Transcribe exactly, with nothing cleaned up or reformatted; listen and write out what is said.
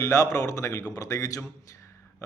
എല്ലാ പ്രവർത്തനങ്ങൾക്കും, പ്രത്യേകിച്ചും.